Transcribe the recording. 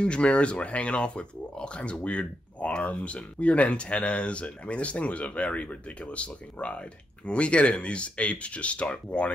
Huge mirrors that were hanging off with all kinds of weird arms and weird antennas. And I mean, this thing was a very ridiculous looking ride. When we get in, these apes just start wanting